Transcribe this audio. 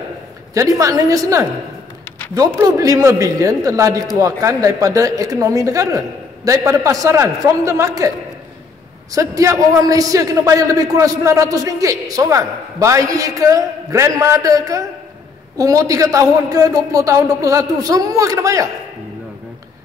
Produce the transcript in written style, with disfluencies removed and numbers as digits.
Jadi maknanya senang. 25 bilion telah dikeluarkan daripada ekonomi negara, daripada pasaran, from the market. Setiap orang Malaysia kena bayar lebih kurang RM900 seorang. Bayi ke, grandmother ke, umur 3 tahun ke, 20 tahun, 21, semua kena bayar.